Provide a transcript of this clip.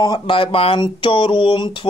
ដែលបានចូលរួមធ្វើ។